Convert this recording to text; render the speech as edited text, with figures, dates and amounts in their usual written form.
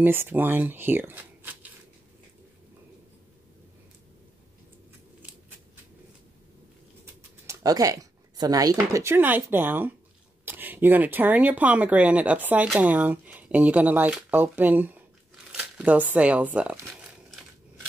Missed one here. Okay, so now you can put your knife down. You're going to turn your pomegranate upside down and you're going to like open those cells up.